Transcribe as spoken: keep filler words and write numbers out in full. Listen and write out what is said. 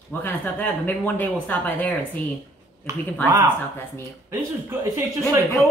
What kind of stuff they have, but maybe one day we'll stop by there and see if we can find Wow. some stuff that's neat. This is good. It tastes just like Really good.